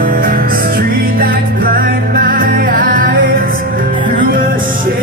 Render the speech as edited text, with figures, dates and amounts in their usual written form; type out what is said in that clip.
Streetlights blind my eyes through a shade.